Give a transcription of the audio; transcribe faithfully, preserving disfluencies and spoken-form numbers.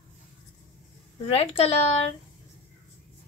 Red color.